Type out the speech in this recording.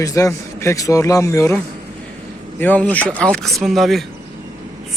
O yüzden pek zorlanmıyorum. Nivamızın şu alt kısmında bir